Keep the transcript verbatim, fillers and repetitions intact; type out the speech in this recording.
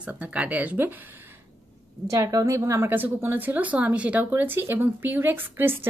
আপনার কার্ডে আসবে, যার কারণে, এবং আমার কাছে কুপনও ছিল, সো আমি সেটাও করেছি। এবং পিউরেক্স ক্রিস্টাল।